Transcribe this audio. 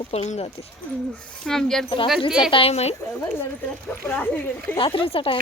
पळून जाते. रात्रीचा टाइम आहे, रात्रीचा टाइम.